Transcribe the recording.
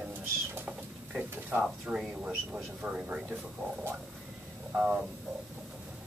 Pick the top three was a very, very difficult one.